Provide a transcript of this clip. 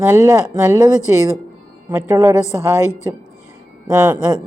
നല്ലത് ചെയ്തും മറ്റുള്ളവരെ സഹായിച്ചും.